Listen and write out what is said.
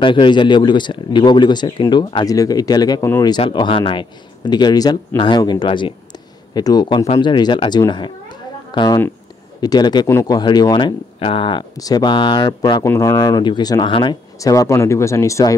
তাৰিখে ৰিজাল্ট দিব বুলি কৈছে, কিন্তু আজিলৈকে এতিয়ালৈকে কোনো ৰিজাল্ট অহা নাই। গতিকে ৰিজাল্ট নাহেও কিন্তু আজি, এইটো কনফাৰ্ম যে ৰিজাল্ট আজিও নাহে, কাৰণ এতিয়ালৈকে কোনো হেৰি হোৱা নাই, ছেবাৰ পৰা কোনো ধৰণৰ নটিফিকেশ্যন অহা নাই। ছেবাৰ পৰা নটিফিকেশ্যন নিশ্চয় আহিব।